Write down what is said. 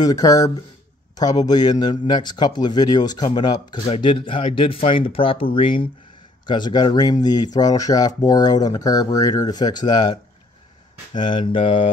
The carb probably in the next couple of videos coming up, because I did find the proper ream, because I got to ream the throttle shaft bore out on the carburetor to fix that. And